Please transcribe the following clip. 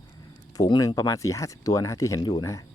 ฝูงหนึ่งประมาณ40-50ตัวนะฮะที่เห็นอยู่นะฮะ